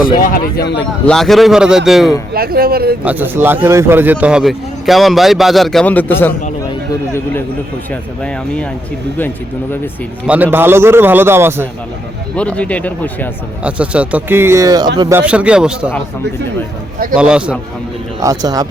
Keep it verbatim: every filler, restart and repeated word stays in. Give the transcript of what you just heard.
লাখের ওই পরে যাইতে হবে। আচ্ছা, লাখের ওই পরে যেতে হবে। কেমন ভাই বাজার কেমন দেখতেছেন? ভালো ভাই, গরু যেগুলো এগুলো পয়সা আছে ভাই, আমি আনছি দুটো আনছি, দুটো ভাবে সেল। মানে ভালো গরু ভালো দাম আছে। ভালো দাম। গরু দুইটা এটার পয়সা আছে ভাই। আচ্ছা আচ্ছা, তো কি এ, আপনার ব্যবসার কি অবস্থা? আলহামদুলিল্লাহ ভাই, ভালো। ভালো আছেন? আলহামদুলিল্লাহ। আচ্ছা।